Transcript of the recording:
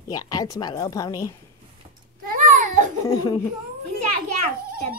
Yeah, it's My Little Pony. Whoa!